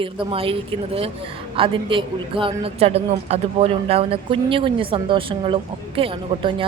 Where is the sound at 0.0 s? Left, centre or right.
Centre.